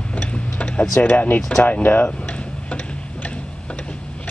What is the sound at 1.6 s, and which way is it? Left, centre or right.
Speech, left.